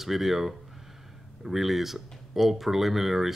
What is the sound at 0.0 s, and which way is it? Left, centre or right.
Speech, centre.